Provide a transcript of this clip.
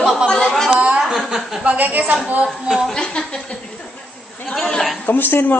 Papabuhok ba? Bagay kayo sa buhok mo. Kamustahin mo.